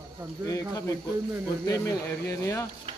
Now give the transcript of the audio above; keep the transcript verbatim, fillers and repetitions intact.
Khami containment area nia.